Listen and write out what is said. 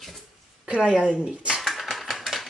Krajalnicy.